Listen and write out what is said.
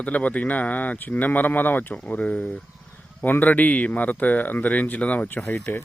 அதில் பார்த்திங்கன்னா சின்ன மரமாக தான் வச்சோம். ஒரு 1.5 அடி மரத்தை அந்த ரேஞ்சில் தான் வச்சோம் ஹைட்டு.